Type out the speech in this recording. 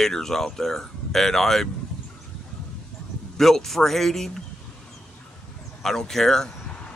Haters out there, and I'm built for hating. I don't care.